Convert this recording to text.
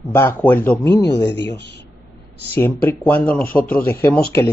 bajo el dominio de Dios, siempre y cuando nosotros dejemos que el